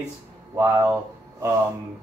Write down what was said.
While